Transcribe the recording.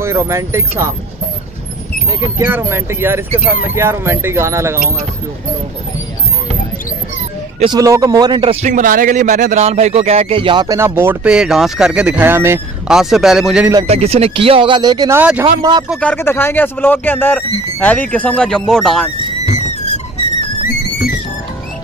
कोई रोमांटिक सा, लेकिन क्या रोमांटिक यार, इसके साथ मैं क्या रोमांटिक गाना लगाऊंगा इसके ऊपर। इस व्लॉग को मोर इंटरेस्टिंग बनाने के लिए मैंने अदनान भाई को कहा कि यहाँ पे ना बोर्ड पे डांस करके दिखाया हमें। आज से पहले मुझे नहीं लगता किसी ने किया होगा, लेकिन आज हम आपको करके दिखाएंगे इस व्लॉग के अंदर हैवी किस्म का जंबो डांस।